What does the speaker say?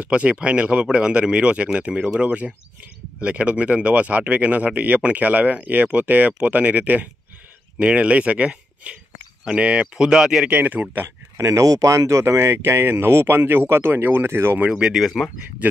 પછી ફાઇનલ ખબર પડે અંદર મીરો છે કે નથી મીરો, બરાબર છે. એટલે ખેડૂત મિત્રને દવા છાંટવી કે ન છાંટવી એ પણ ખ્યાલ આવે, એ પોતે પોતાની રીતે નિર્ણય લઈ શકે. અને ફૂદા અત્યારે ક્યાંય નથી ઉડતા, અને નવું પાન જો તમે ક્યાંય નવું પાન જે હુકાતું હોય ને એવું નથી જોવા મળ્યું 2 દિવસમાં. જે.